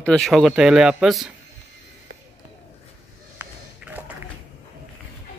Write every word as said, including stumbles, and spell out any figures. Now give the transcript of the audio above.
Shogird tayyorlayapmiz.